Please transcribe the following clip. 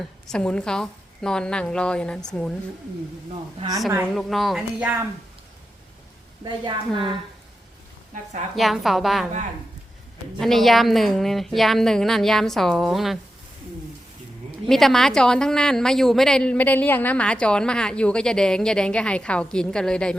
สมุนเขานอนนั่งรออยู่นั้นสมุน นี่ลูกน้องทหาร สมุนลูกน้อง อันนี้ยาม ได้ยามมารักษา ยามเฝ้าบ้าน อันนี้ยามหนึ่งเนี่ยนะยามหนึ่งนั่นยามสองนะ มีแต่หมาจรทั้งนั้นมาอยู่ไม่ได้เลี้ยงนะหมาจรมาหาอยู่ก็ยาแดงยาแดงก็ให้ข้าวกินก็เลยได้